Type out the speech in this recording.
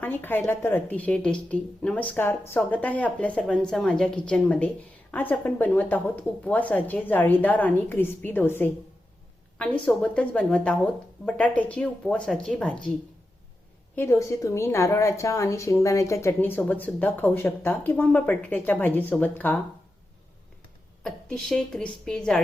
आणि खायला तर अतिशय टेस्टी. नमस्कार, स्वागत आहे आपल्या सर्वांचं माझ्या किचनमध्ये. आज आपण बनवत आहोत उपवासाचे जाळीदार आणि क्रिस्पी डोसे आणि सोबतच बनवत आहोत बटाट्याची उपवासाची भाजी. हे डोसे तुम्ही नारळाच्या आणि शेंगदाण्याच्या चटणीसोबत सुद्धा खाऊ शकता किंवा मग बटाट्याच्या भाजीसोबत खा. अतिशय क्रिस्पी जाळी.